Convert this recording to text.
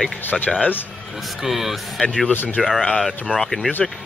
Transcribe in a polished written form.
Such as? Couscous. And do you listen to Moroccan music?